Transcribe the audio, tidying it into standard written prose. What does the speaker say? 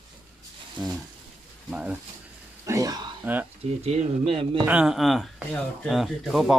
嗯，买了。哎呀，这没，哎呀，这给我包。